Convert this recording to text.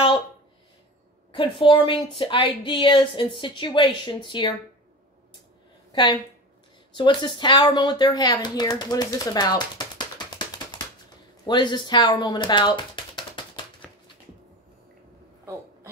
Conforming to ideas and situations here. Okay. So what's this tower moment they're having here? What is this about? What is this tower moment about? Oh, I